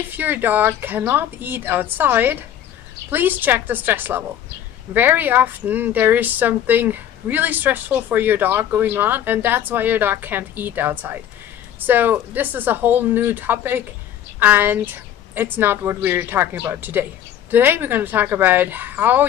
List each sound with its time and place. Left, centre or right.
0.1 s speech: centre